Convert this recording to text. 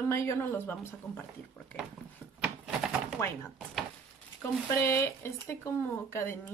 Mamá y yo no los vamos a compartir porque why not. Compré este como cadenita.